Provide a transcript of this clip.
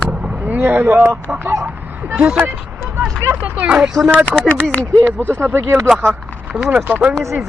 Nie no. Wiesz, To dasz gasa to już. Ale to nawet chłopie leasing nie jest, bo to jest na DGL blachach. Rozumiesz to? To nie jest easy.